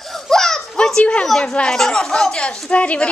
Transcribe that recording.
What do you have there, Vladdy? Vladdy, what do